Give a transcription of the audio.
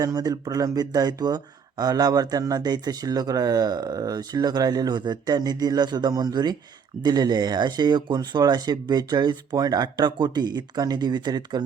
मधील प्रलंबित दायित्व लाभार्थ्यांना द्यायचं शिल्लक राहिलेलं होतं, त्या निधीला सुद्धा मंजुरी दिलेली आहे. असे एकूण 1642.18 कोटी इतका निधी वितरित करण्यात.